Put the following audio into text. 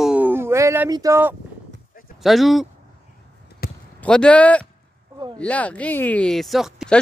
Et la mi-temps. Ça joue. 3-2. L'arrêt sorti. Ça